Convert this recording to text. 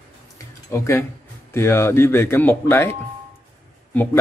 Ok, thì đi về cái mộc đáy. Mộc.